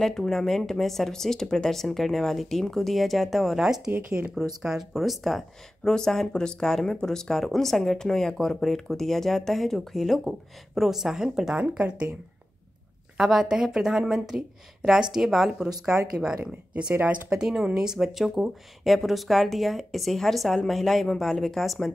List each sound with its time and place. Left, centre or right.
0.0 s speech: centre
13.2 s speech: centre